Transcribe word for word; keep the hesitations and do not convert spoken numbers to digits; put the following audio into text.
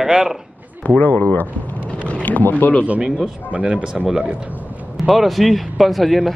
Cagar. Pura gordura. Como todos los domingos, mañana empezamos la dieta. Ahora sí, panza llena.